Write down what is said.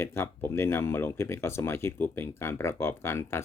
ครับผมได้นำมาลงคลิปให้กับสมาชิกดูเป็นการประกอบการตัด